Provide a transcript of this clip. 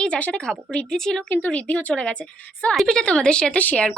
যার সাথে খাবো, ঋদ্ধি ছিল কিন্তু ঋদ্ধিও চলে গেছে। সো রেসিপিটা তোমাদের সাথে শেয়ার।